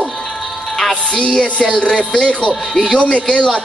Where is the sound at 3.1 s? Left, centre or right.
Left.